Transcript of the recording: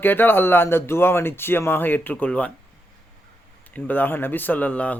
கேட்டால் அல்லாஹ் அந்த துவாவை நிச்சயமாக ஏற்றுக்கொள்வான் என்பதாக நபி ஸல்லல்லாஹு.